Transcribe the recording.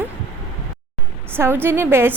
സൗജന്യ ബാച്ച്.